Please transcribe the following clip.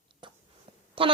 Tamam.